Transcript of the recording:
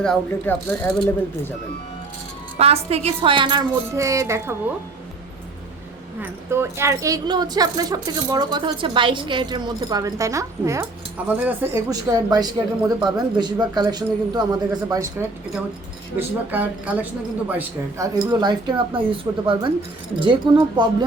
আউটলেটে আপনার অ্যাভেলেবেল পেয়ে যাবেন। 5 থেকে 6 আনার মধ্যে দেখাবো। হ্যাঁ, তো আর এইগুলো হচ্ছে আপনার সব থেকে বড় কথা হচ্ছে 22 ক্যারেটের মধ্যে পাবেন, তাই না ভাইয়া? আমাদের কাছে 21 ক্যারেট, 22 ক্যারেটের মধ্যে পাবেন। বেশিরভাগ কালেকশনে কিন্তু আমাদের কাছে 22 ক্যারেট, এটা হচ্ছে বেশিরভাগ কালেকশনে কিন্তু 22 ক্যারেট। আর এগুলো লাইফ টাইম আপনার ইউজ করতে পারবেন, যে কোনো প্রবলেম।